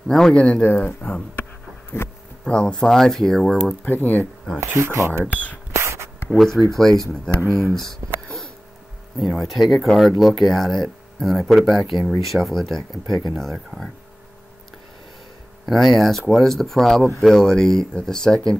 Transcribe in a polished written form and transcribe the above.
Now we get into problem 5 here, where we're picking two cards with replacement. That means, I take a card, look at it, and then I put it back in, reshuffle the deck, and pick another card. And I ask, what is the probability that the second